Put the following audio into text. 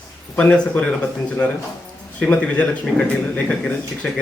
ಉಪನ್ಯಾಸ ಕೊರಿಯರ ಬತ್ತಿಂಚಿನಾರು ಶ್ರೀಮತಿ ವಿಜಯಲಕ್ಷ್ಮಿ ಕಟೀಲ್, ಲೇಖಕರು, ಶಿಕ್ಷಕರು.